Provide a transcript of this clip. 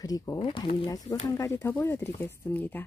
그리고 바닐라 수국 한 가지 더 보여드리겠습니다.